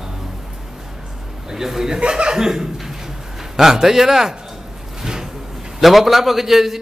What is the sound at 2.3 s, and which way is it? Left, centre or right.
A man's voice, centre.